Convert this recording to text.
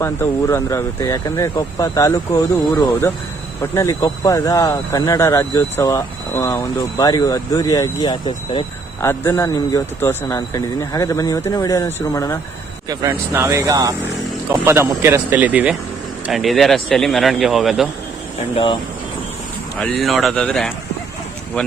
ಅಂತ ಊರು ಅಂದ್ರೆ ಆಗುತ್ತೆ. ಯಾಕಂದ್ರೆ ಕೊಪ್ಪ ತಾಲೂಕು ಹೌದು, ಊರು ಹೌದು. ಒಟ್ಟಿನಲ್ಲಿ ಕೊಪ್ಪದ ಕನ್ನಡ ರಾಜ್ಯೋತ್ಸವ ಒಂದು ಬಾರಿ ಅದ್ದೂರಿಯಾಗಿ ಆಚರಿಸ್ತಾರೆ. ಅದನ್ನ ನಿಮ್ಗೆ ಇವತ್ತು ತೋರ್ಸೋಣ ಅನ್ಕೊಂಡಿದೀನಿ. ಹಾಗಾದ್ರೆ ಬನ್ನಿ, ಇವತ್ತಿನ ವಿಡಿಯೋನ ಶುರು ಮಾಡೋಣ. ಓಕೆ ಫ್ರೆಂಡ್ಸ್, ನಾವೀಗ ಕೊಪ್ಪದ ಮುಖ್ಯ ರಸ್ತೆಯಲ್ಲಿದ್ದೀವಿ. ಆ್ಯಂಡ್ ಇದೇ ರಸ್ತೆಯಲ್ಲಿ ಮೆರವಣಿಗೆ ಹೋಗೋದು. ಆ್ಯಂಡ್ ಅಲ್ಲಿ ನೋಡೋದಾದ್ರೆ.